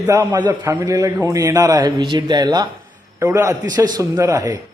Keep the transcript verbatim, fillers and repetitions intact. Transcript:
एकदा माझ्या फॅमिलीला घेऊन येणार आहे व्हिजिट द्यायला. एवढं अतिशय सुंदर आहे.